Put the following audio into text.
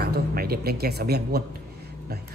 Thôi, máy đẹp lên keng 6 beng luôn. Đây.